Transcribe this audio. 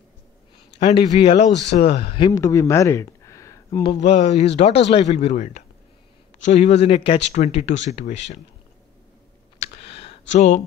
And if he allows him to be married, his daughter's life will be ruined. So he was in a catch-22 situation. So